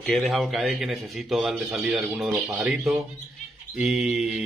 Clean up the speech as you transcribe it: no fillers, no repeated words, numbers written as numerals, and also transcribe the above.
Que he dejado caer, que necesito darle salida a alguno de los pajaritos. Y